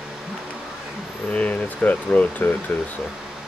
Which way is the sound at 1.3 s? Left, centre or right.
Left.